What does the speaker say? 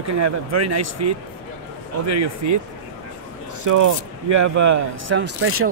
You can have a very nice fit over your feet. So you have some special.